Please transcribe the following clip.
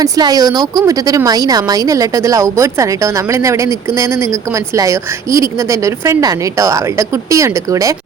മനസ്സിലായോ? നോക്കൂ, മുറ്റത്തൊരു മൈനല്ല കേട്ടോ, ഇത് ലവ് ബേർഡ്സ് ആണ് കേട്ടോ. നമ്മളിന്ന് എവിടെ നിൽക്കുന്നതെന്ന് നിങ്ങൾക്ക് മനസ്സിലായോ? ഈ ഇരിക്കുന്നത് എന്റെ ഒരു ഫ്രണ്ടാണ് കേട്ടോ. അവളുടെ കുട്ടിയുണ്ട് കൂടെ.